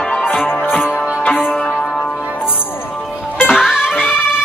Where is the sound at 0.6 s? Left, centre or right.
Centre.